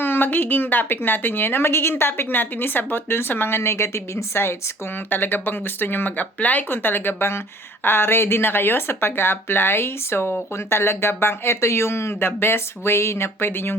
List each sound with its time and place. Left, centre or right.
0.0 s a woman's voice: left
5.0 s a woman's voice: left